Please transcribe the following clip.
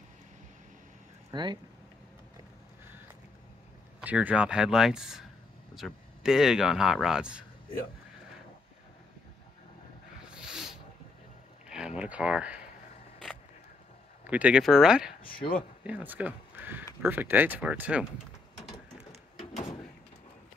Right? Teardrop headlights. Those are big on hot rods. Yeah. Man, what a car. Can we take it for a ride? Sure. Yeah, let's go. Perfect day for it, too.